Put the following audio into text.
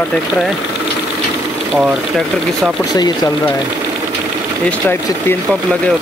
Tractor है और tractor की सापट से ये चल रहा है। इस टाइप से 3 पंप लगे।